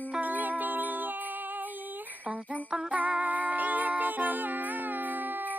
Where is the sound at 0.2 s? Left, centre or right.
Right.